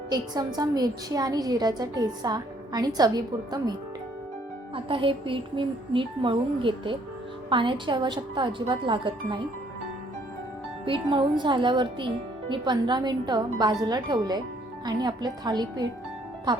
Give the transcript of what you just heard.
1 चमचा मिरची आणि जिऱ्याचा ठेचा आणि चवीपुरतं मीठ. आता हे पीठ मी नीट मळून घेते. पाण्याची आवश्यकता अजिबात लागत नाही. पीठ मळून झाल्यावरती मी 15 मिनटं बाजूला ठेवले आणि आपले थालीपीठ.